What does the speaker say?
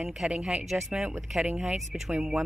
Cutting height adjustment with cutting heights between 1.